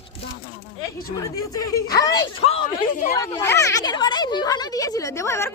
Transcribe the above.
এই সব আগের বারে নিভানো দিয়েছিল, দেবো এবার।